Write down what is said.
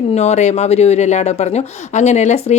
നോറയും അവരും ഇവരെല്ലാം പറഞ്ഞു. അങ്ങനെയല്ല സ്ത്രീ.